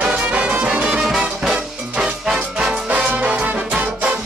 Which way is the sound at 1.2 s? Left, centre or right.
Centre.